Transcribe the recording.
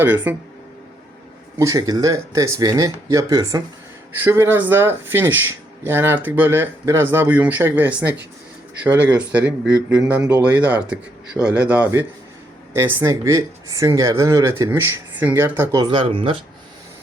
Arıyorsun. Bu şekilde tesbihini yapıyorsun. Şu biraz daha finish. Yani artık böyle biraz daha bu yumuşak ve esnek. Şöyle göstereyim. Büyüklüğünden dolayı da artık şöyle daha bir esnek bir süngerden üretilmiş. Sünger takozlar bunlar.